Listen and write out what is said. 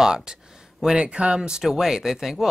When it comes to weight, they think, well,